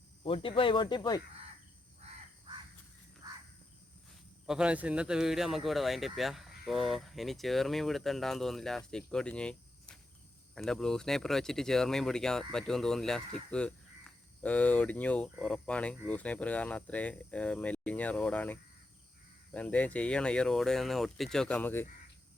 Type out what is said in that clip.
പൊട്ടിപ്പോയി പൊട്ടിപ്പോയി. അപ്പോൾ ഫ്രണ്ട്സ്, ഇന്നത്തെ വീഡിയോ നമുക്ക് ഇവിടെ വൈൻഡപ്പ് ചെയ്യാം. അപ്പോൾ ഇനി ചേർമീൻ പിടുത്തമുണ്ടാകാൻ തോന്നില്ല, സ്റ്റിക്ക് ഒടിഞ്ഞ്. എന്റെ ബ്ലൂ സ്നൈപ്പർ വെച്ചിട്ട് ചേർമീൻ പിടിക്കാൻ പറ്റുമെന്ന് തോന്നില്ല, സ്റ്റിക്ക് ഒടിഞ്ഞു പോകും ഉറപ്പാണ്. ബ്ലൂ സ്നൈപ്പർ കാരണം അത്രേ മെലിഞ്ഞ റോഡാണ്. അപ്പോൾ എന്തേലും ചെയ്യണം, ഈ റോഡ് ഒന്ന് ഒട്ടിച്ച് നോക്കാം നമുക്ക്.